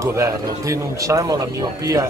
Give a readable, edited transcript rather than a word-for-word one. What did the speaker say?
Governo, denunciamo la miopia.